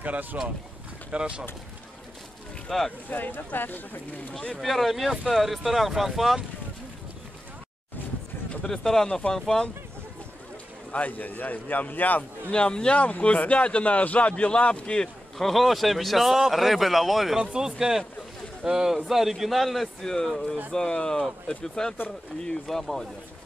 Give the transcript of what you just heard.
Хорошо. Хорошо. Так. И первое место ресторан «Фанфан». От ресторана «Фанфан». Ай-яй-яй, ням-ням. Ням-ням, вкуснятина, жабьи лапки, хорошее Мы сейчас вино, рыбы наловим. Французское. За оригинальность, за эпицентр и за молодец.